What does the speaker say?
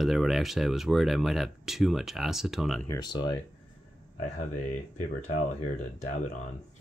There, but actually I was worried I might have too much acetone on here, so I have a paper towel here to dab it on.